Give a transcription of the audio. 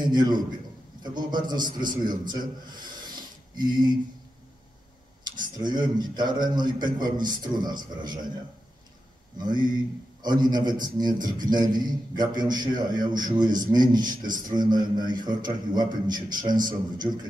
Nie lubią. I to było bardzo stresujące. I stroiłem gitarę, no i pękła mi struna z wrażenia. No i oni nawet nie drgnęli, gapią się, a ja usiłuję zmienić tę strunę na ich oczach i łapy mi się trzęsą, w dziurkę.